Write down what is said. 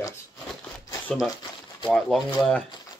Something quite long there.